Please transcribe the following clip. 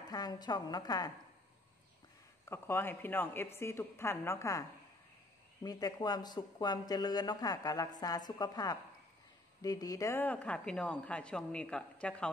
ทางช่องเนาะค่ะ ก็ขอให้พี่น้องเอฟซีทุกท่านเนาะค่ะ มีแต่ความสุขความเจริญเนาะค่ะ ก็รักษาสุขภาพดีๆ เด้อค่ะ พี่น้องค่ะ ช่วงนี้ก็จะเข้า